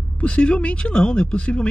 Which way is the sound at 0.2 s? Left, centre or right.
Left.